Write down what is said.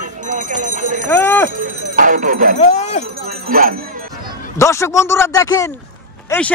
দর্শক বন্ধুরা দেখেন এই।